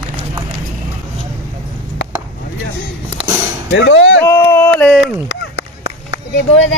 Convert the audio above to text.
Bowling.